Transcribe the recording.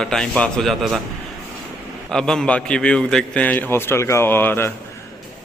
Time pass हो जाता था। अब हम बाकी व्यू देखते हैं हॉस्टल का और।